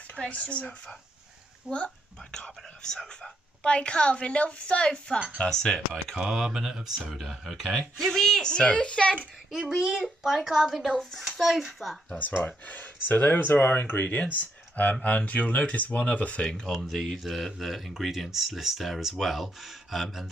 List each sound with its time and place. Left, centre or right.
0.3 s speech: left
1.7 s speech: right
2.3 s speech: centre
5.5 s speech: centre
6.1 s speech: centre
7.2 s speech: centre
7.7 s speech: centre
9.5 s speech: centre
10.0 s speech: centre
11.0 s speech: centre
12.4 s speech: left
13.4 s speech: left
15.0 s speech: left
16.6 s speech: centre